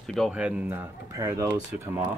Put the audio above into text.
To go ahead and prepare those to come off.